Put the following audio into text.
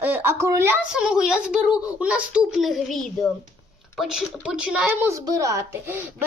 А короля самого я зберу у наступних відео. Починаємо збирати.